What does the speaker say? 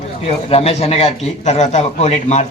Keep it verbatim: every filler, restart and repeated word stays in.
రమేష్ అన్న గారికి, తర్వాత పోలేటి మారుతి.